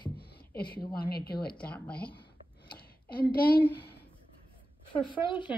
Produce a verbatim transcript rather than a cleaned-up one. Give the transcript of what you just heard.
if you want to do it that way. And then for frozen.